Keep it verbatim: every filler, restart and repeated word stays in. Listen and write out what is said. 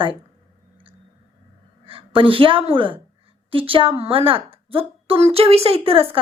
पण ह्यामुळं तिच्या मनात जो तुमच्याविषयी तिरस्कार.